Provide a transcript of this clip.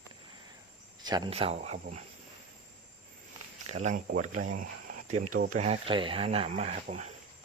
ฉันเสาครับผม กำลังกวดกำลังเตรียมตัวไปหาแคร่หาน้ำมาครับผม